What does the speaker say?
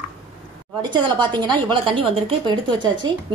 வடித்ததில் பார்த்தீங்கன்னா இவ்வளோ தண்ணி வந்திருக்கு. இப்போ எடுத்து வச்சாச்சு.